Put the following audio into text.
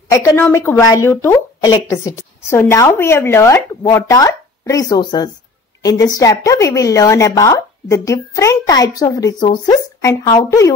Economic value to electricity. So now we have learned what are resources. In this chapter, we will learn about the different types of resources and how to